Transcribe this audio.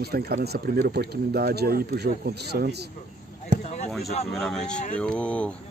Está encarando essa primeira oportunidade aí para o jogo contra o Santos? Bom dia, primeiramente. Eu